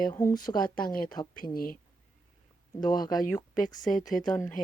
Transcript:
홍수가 땅에 덮이니 노아가 600세 되던.